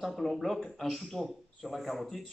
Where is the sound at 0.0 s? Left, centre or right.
Centre.